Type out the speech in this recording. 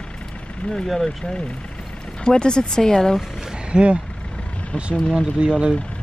No yellow chain. Where does it say yellow? Here. It's in the end of the yellow.